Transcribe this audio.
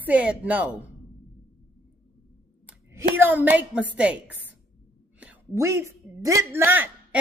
Said no. He don't make mistakes. We did not.